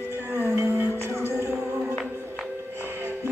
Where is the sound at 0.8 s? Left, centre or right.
Right.